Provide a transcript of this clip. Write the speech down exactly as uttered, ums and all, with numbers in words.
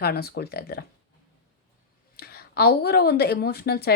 ಕಾಣಿಸ್ಕೊಳ್ತಾ ಇದ್ದೀರಾ. ಅವರ ಒಂದು ಎಮೋಷ್ನಲ್ ಸೈಡ್.